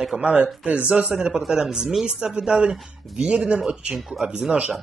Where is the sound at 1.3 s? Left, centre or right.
Centre; by 3.6 s right.